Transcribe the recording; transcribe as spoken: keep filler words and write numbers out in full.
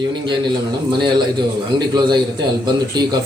Evening ಏನಿಲ್ಲ madam, ಮನೆಯೆಲ್ಲ ಇದು ಅಂಗಡಿ ಕ್ಲೋಸ್ ಆಗಿರುತ್ತೆ. ಅಲ್ಲಿ ಬಂದು ಟೀ ಕಾಫಿ.